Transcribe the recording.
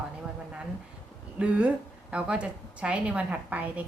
ในวันวันนั้น หรือเราก็จะใช้ในวันถัดไปใน